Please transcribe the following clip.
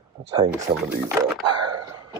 Let's hang some of these up.